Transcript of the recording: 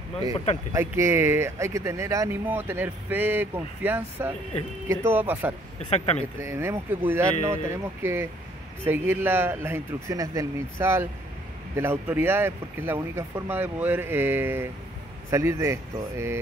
Más importante. Hay que tener ánimo, tener fe, confianza, que esto va a pasar. Exactamente. Tenemos que cuidarnos, tenemos que seguir las instrucciones del MinSal, de las autoridades, porque es la única forma de poder salir de esto.